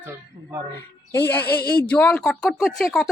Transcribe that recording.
এই এই- এই জল কটকট করছে কত।